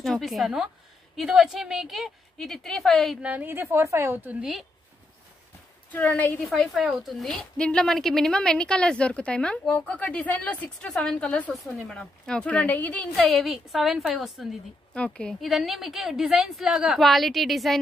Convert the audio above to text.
చూపిస్తాను. ఇది వచ్చి మీకు ఇది 3,500 అవుతుంది, ఇది 4,500 అవుతుంది. చూడండి, ఇది 5,500 అవుతుంది. దీంట్లో మనకి మినిమం ఎన్ని కలర్స్ దొరుకుతాయి మ్యామ్? ఒక్కొక్క డిజైన్ లో 6 to 7 colours వస్తుంది మేడం. చూడండి, ఇది ఇంకా హెవీ 7,500 వస్తుంది ఇది. ఇదన్నీ మీకు డిజైన్స్ లాగా. Quality, design.